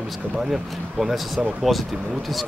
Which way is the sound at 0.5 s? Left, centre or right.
Centre.